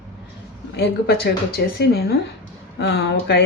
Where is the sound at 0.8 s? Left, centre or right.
Left.